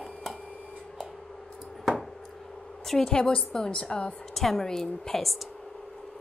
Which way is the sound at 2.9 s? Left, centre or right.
Centre.